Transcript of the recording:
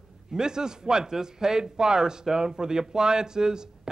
Mrs. Fuentes paid Firestone for the appliances.